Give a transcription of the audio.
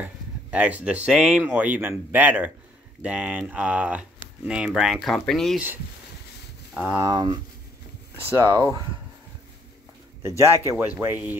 as the same or even better than name brand companies. So the jacket was way